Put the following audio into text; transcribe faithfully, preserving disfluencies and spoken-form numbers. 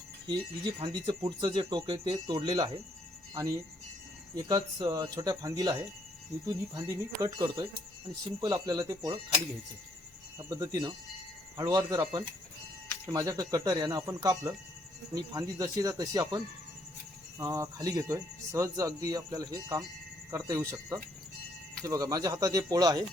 ही ही जी फांदीचं पुढचं जे टोक आहे ते तोडलेलं आहे आणि एकाच अ, छोट्या फांदीला आहे. इथून ही फांदी मी कट करतोय आणि सिंपल आपल्याला ते पोळं खाली घ्यायचं आहे. या पद्धतीनं हळूवार जर आपण हे माझ्याकडे कटर यानं आपण कापलं आणि फांदी जशी जा तशी आपण अ, खाली घेतोय. सहज अगदी आपल्याला हे काम करता येऊ शकतं. हे बघा, माझ्या हातात हे पोळं आहे.